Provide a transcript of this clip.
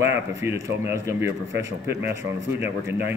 Lap if you'd have told me I was going to be a professional pitmaster on the Food Network in